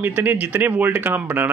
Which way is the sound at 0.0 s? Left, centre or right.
Right.